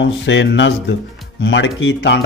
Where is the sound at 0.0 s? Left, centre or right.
Left.